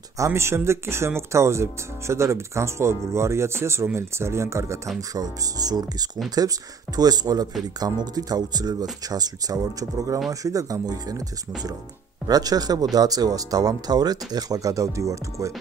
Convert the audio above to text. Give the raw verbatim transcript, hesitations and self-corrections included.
ამის შემდეგ კი შემოგთავაზებთ შედარებით განსხვავებულ ვარიაციას, რომელიც ძალიან კარგად ამუშავებს ზურგის კუნთებს. თუ ეს ყველაფერი გამოგდით, აუცილებლად ჩასვით სავარჯიშო პროგრამაში და გამოიყენეთ ეს მოძრაობა. რაც შეეხებოდა აწევას დავამთავრეთ, ეხლა გადავდივართ უკვე.